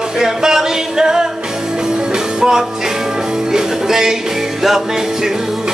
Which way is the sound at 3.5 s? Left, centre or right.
Centre.